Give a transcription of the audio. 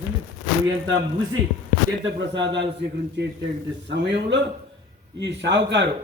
ఎంత ముగిసి తీర్థప్రసాదాలు స్వీకరించేటువంటి సమయంలో ఈ షావుకారు.